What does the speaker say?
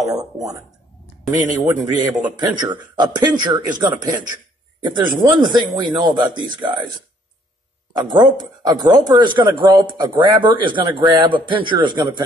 Won it. I mean, he wouldn't be able to pinch her. A pincher is going to pinch. If there's one thing we know about these guys, a groper is going to grope, a grabber is going to grab, a pincher is going to pinch.